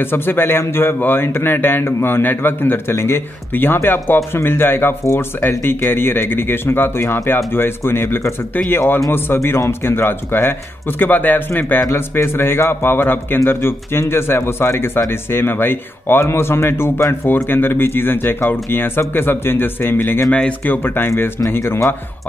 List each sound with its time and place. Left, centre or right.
0.0 s speech: left
7.0 s speech: left
7.5 s speech: left
20.2 s speech: centre
20.6 s speech: left